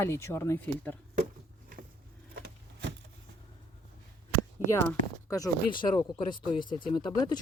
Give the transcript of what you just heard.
Чорний фільтр. Я кажу, більше року користуюся цими таблеточками.